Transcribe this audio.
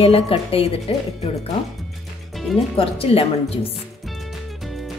ഇല കട്ട് ചെയ്തിട്ട് ഇട്ട് കൊടുക്കാം. പിന്നെ കുറച്ച് ലെമൺ ജ്യൂസ്.